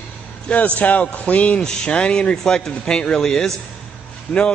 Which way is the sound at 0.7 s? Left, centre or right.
Left.